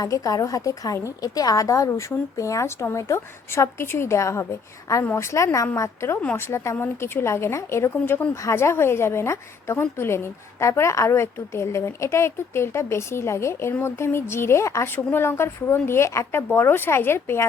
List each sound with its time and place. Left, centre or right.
0.0 s a woman's voice: left
14.9 s a woman's voice: left